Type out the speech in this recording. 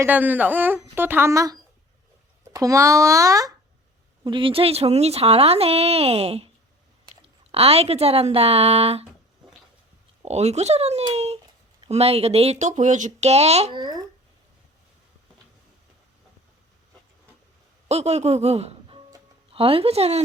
담는다. 응, 또 담아. 고마워. 우리 민찬이 정리 잘하네. 아이고, 잘한다. 어이구, 잘하네. 엄마 이거 내일 또 보여줄게. 응. 어이구, 어이구, 어이구. 아이고, 잘하네.